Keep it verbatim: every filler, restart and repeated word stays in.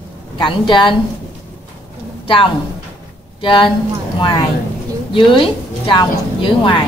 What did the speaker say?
Cạnh trên, trong, trên, ngoài, dưới, trong, dưới, ngoài.